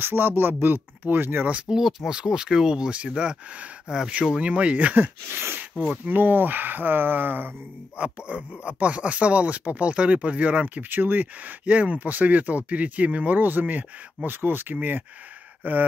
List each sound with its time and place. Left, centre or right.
0.0 s speech: right
1.7 s speech: centre
2.0 s speech: centre; by 5.1 s right
5.3 s speech: right
6.0 s speech: right
8.0 s speech: right
10.8 s speech: right
13.4 s speech: right